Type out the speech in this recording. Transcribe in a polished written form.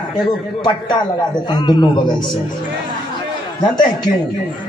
एगो पट्टा लगा देते हैं दोनों बगल से। जानते हैं क्यों?